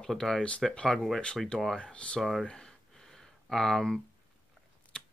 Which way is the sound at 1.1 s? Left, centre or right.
Centre.